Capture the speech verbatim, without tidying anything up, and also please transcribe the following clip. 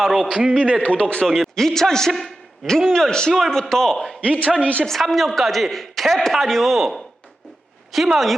바로 국민의 도덕성이 이천십육 년 시월부터 이천이십삼 년까지 개판이요. 희망.